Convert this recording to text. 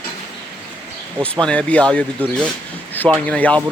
Osmaniye'ye bir yağıyor bir duruyor. Şu an yine yağmur.